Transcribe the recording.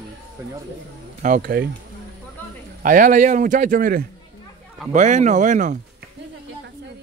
Señor. Ah, ok. Allá la lleva el muchacho, mire. Bueno, bueno.